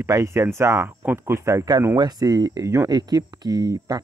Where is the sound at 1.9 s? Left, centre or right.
Right.